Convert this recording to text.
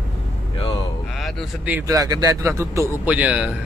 Yo. Aduh, sedih betul lah, kedai tu dah tutup rupanya.